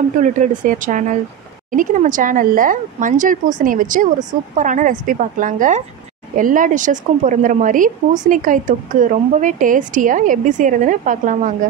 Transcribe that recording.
Welcome to little desire channel. இன்றைக்கி நம்ம சேனலில் மஞ்சள் பூசணி வச்சு ஒரு சூப்பரான ரெசிபி பார்க்கலாங்க. எல்லா டிஷ்ஷஸ்க்கும் பொருந்துற மாதிரி பூசணிக்காய் தொக்கு ரொம்பவே டேஸ்டியாக எப்படி செய்கிறதுன்னு பார்க்கலாம் வாங்க.